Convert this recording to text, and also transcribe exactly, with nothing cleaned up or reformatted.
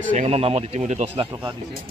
চেঙনৰ নামত ইতিমধ্যে দহ লাখ টকা দিছে।